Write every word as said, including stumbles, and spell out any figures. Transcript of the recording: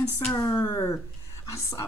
Cancer. I saw.